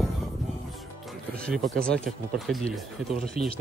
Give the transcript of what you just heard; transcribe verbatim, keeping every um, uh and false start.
Решили показать, как мы проходили. Это уже финиш.